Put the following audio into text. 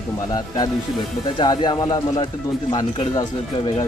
तुम्हाला त्या दिवशी भेटलो. त्याच्या आधी आम्हाला मला वाटतं दोन तीन मानकडचा असेल किंवा वेगळा.